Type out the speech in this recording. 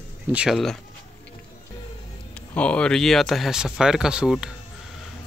इंशाल्लाह। और ये आता है सफ़ायर का सूट।